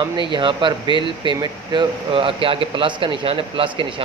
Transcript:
हमने यहाँ पर बिल पेमेंट के आगे प्लस का निशान है, प्लस के निशान।